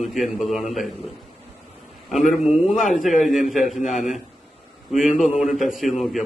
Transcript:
180 ഉണ്ടായിരുന്നത്. അങ്ങനെ ഒരു 3 ആഴ്ച കഴിഞ്ഞതിന് ശേഷം ഞാൻ വീണ്ടും ഒന്നുകൂടി ടെസ്റ്റ് ചെയ്ത് നോക്കിയപ്പോൾ.